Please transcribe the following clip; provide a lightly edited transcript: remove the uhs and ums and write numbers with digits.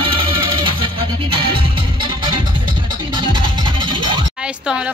Guys तो हम लोग।